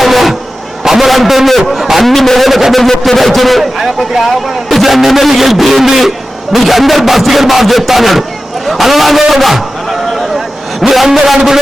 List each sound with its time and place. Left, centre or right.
0.0 s music: centre
0.9 s a sound: centre
1.5 s a man's voice: centre
2.8 s a man's voice: centre
10.8 s a man's voice: centre